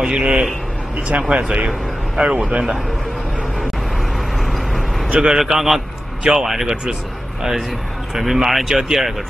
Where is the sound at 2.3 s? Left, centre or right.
Right.